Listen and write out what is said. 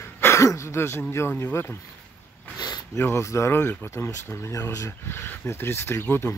Тут даже дело не в этом. Дело в здоровье, потому что у меня уже, мне 33 года, у